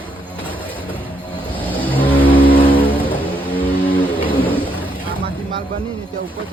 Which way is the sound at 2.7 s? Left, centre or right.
Centre.